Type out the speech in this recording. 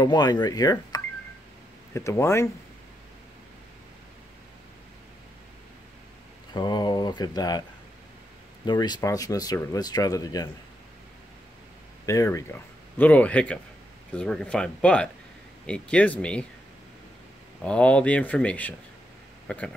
Wine right here. Hit the wine. Oh, look at that. No response from the server. Let's try that again. There we go. Little hiccup because it's working fine, but it gives me all the information. What kind of